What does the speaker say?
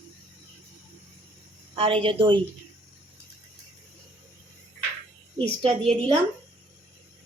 আর এই যে দই, ইস্টটা দিয়ে দিলাম।